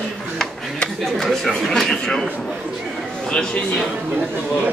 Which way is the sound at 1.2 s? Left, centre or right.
Centre.